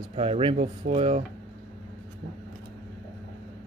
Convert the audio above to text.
It's probably rainbow foil.